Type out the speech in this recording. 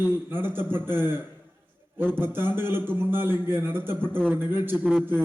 நடத்தப்பட்ட ஒரு 10 ஆண்டுகளுக்கு முன்னால் இங்கே நடத்தப்பட்ட ஒரு நிகழ்ச்சி குறித்து.